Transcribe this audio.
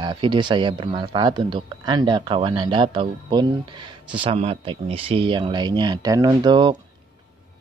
Video saya bermanfaat untuk Anda, kawan Anda, ataupun sesama teknisi yang lainnya. Dan untuk